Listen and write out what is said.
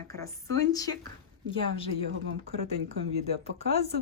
Красунчик. Я вже його вам в коротенькому відео показувала.